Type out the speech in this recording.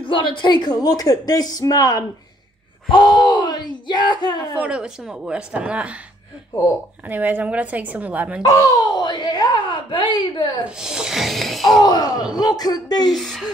You got to take a look at this, man. Oh, yeah. I thought it was somewhat worse than that. Oh. Anyways, I'm going to take some lemon juice. Oh, yeah, baby. Oh, look at this.